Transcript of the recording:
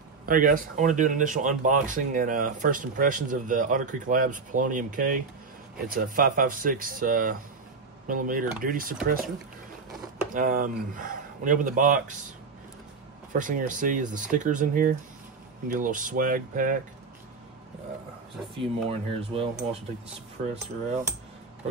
Alright guys, I want to do an initial unboxing and first impressions of the Otter Creek Labs Polonium K. It's a 5.56 millimeter duty suppressor. When you open the box, first thing you're going to see is the stickers in here. You can get a little swag pack. There's a few more in here as well. We'll also take the suppressor out.